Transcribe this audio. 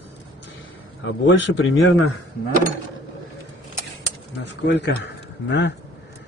А больше примерно на сколько? На